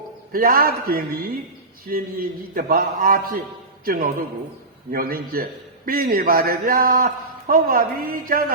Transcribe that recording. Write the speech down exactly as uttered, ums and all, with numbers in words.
ဘုရားသခင်သည်ရှင်ဘုရင်ကြီးတစ်ပါးအားဖြင့်ကျွန်တော်တို့ကိုမျှော်လင့်ချက်ပေးနေပါတယ်ဗျာ။ဟုတ်ပါပြီ။ကျမ်းစာ။